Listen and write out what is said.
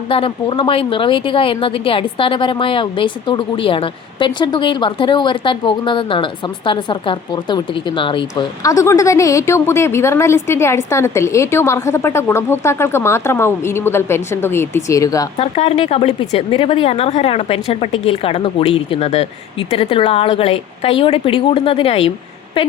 വാഗ്ദാനം പൂർണ്ണമായും നിറവേറ്റുക എന്നതിന്റെ അടിസ്ഥാനപരമായ ഉദ്ദേശത്തോടു കൂടിയാണ് പെൻഷൻ തുകയിൽ വർധനവ് വരുത്താൻ പോകുന്നതെന്നാണ് സംസ്ഥാന സർക്കാർ പുറത്തുവിട്ടിരിക്കുന്ന അറിയിപ്പ്. അതുകൊണ്ട് തന്നെ ഏറ്റവും പുതിയ വിതരണ ലിസ്റ്റിന്റെ അടിസ്ഥാനത്തിൽ ഏറ്റവും അർഹതപ്പെട്ട ഗുണഭോക്താക്കൾക്ക് മാത്രമാവും ഇനി മുതൽ പെൻഷൻ തുക എത്തിച്ചേരുക. സർക്കാരിനെ കബളിപ്പിച്ച് നിരവധി അനർഹരാണ് പെൻഷൻ പട്ടികയിൽ കടന്നുകൂടിയിരിക്കുന്നത്. ഇത്തരത്തിലുള്ള ആളുകളെ കൈയോടെ പിടികൂടുന്നതിനായും